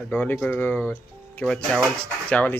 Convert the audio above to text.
डोली को तो केवल चावल चावल ही।